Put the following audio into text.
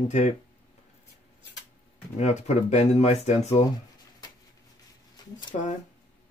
Tape. I'm gonna have to put a bend in my stencil. That's fine.